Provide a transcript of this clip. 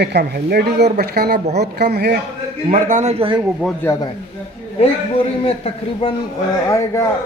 कम है। लेडीज़ और बचकाना बहुत कम है, मर्दाना जो है वो बहुत ज़्यादा है। एक बोरी में तकरीबन आएगा।